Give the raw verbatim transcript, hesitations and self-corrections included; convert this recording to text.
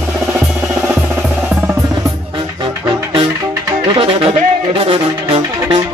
Ok.